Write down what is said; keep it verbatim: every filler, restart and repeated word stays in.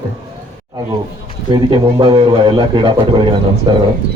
ಹಾಗೂ ವೇದಿಕೆ ಮುಂಭಾಗ ಇರುವ ಎಲ್ಲ ಕ್ರೀಡಾಪಟುಗಳಿಗೆ ನನ್ನ ನಮಸ್ಕಾರಗಳು.